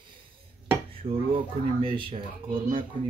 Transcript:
شوروا کنی می‌شه، قرمه کنی.